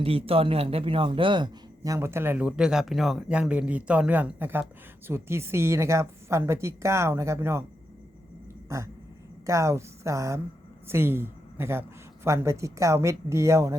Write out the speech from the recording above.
ดีต่อเนื่องได้อพี่น้องเด้อยังบ่ทันได้หลุดเด้อครับพี่น้องยังเดินดีต่อเนื่องนะครับ สูตรที่4นะครับ ฟันไปที่9นะครับพี่น้อง อ่ะ9 3 4นะครับ ฟันไปที่ 9 เม็ดเดียวนะ